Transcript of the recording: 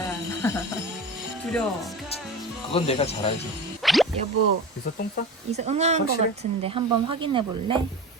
두려워. 그건 내가 잘 알지. 여보, 그래서 똥 싸? 이서 응아한 것 확실해? 같은데 한번 확인해 볼래?